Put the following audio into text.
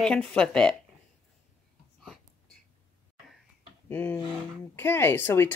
Can flip it. Okay, so we